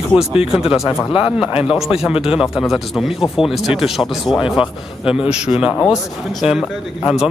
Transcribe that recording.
Micro-USB könnt ihr das einfach laden. Ein Lautsprecher haben wir drin, auf der anderen Seite ist nur ein Mikrofon. Ästhetisch schaut es so einfach schöner aus. Ansonsten